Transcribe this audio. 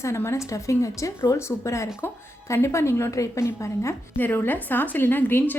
Stuffing வச்சு role சூப்பராக இருக்கும். கண்டிப்பாக நீங்களும் ட்ரை பண்ணி பாருங்கள். இந்த ரோலை சாஸ் இல்லைன்னா க்ரீன்.